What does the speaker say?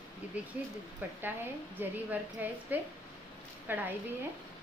ये देखिए दुपट्टा है, जरी वर्क है, इस पर कढ़ाई भी है।